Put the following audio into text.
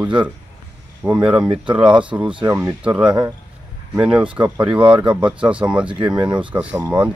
गुजर वो मेरा मित्र रहा, शुरू से हम मित्र रहे। मैंने उसका परिवार का बच्चा समझ के मैंने उसका सम्मान।